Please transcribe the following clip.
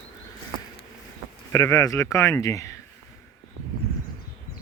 Привезли канді.